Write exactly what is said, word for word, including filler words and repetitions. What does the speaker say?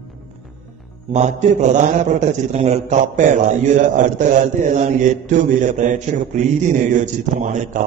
മറ്റ് പ്രധാനപ്പെട്ട ചിത്രങ്ങൾ കപ്പേള. ഈ ഒരു അടുത്ത കാലത്ത് ഏതാണ് ഏറ്റവും വലിയ പ്രേക്ഷക പ്രീതി നേടിയ ചിത്രമാണ്.